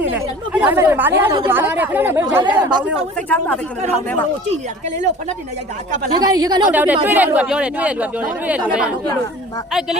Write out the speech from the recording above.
မာလေး မာလေး မောင်လေးကိုစိတ်ချမ်းသာပဲကျွန်တော်ထောင်ထဲမှာ ကြည့်နေတာကလေးလေးဖိနပ်တင်နေရိုက်တာကပလာ ရေကတော့ ဟုတ်တယ်တွေ့တဲ့လူကပြောတယ်တွေ့တဲ့လူကပြောတယ်တွေ့တဲ့လူကအဲ့က